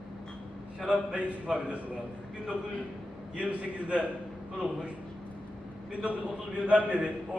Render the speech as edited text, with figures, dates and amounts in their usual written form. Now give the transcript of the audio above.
Şarap ve İçki Fabrikası var. 1928'de kurulmuş. 1931'den beri.